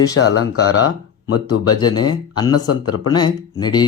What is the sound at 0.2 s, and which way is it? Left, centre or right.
Speech, left.